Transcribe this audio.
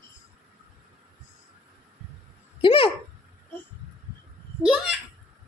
Gimana?